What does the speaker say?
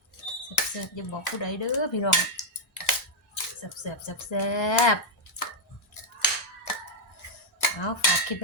แซ่บๆอย่าบอกผู้ใดเด้อพี่น้อง แซ่บๆแซ่บๆ เอาฝากคลิป